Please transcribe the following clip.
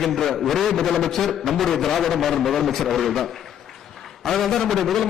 ஒரே முதலமைச்சர் நம்முடைய திராவிட மாடல் முதலமைச்சர் அவர்கள் தான். அதனால்தான் நம்முடைய முதலமைச்சர்.